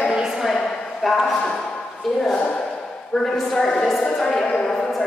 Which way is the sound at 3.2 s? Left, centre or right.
Centre.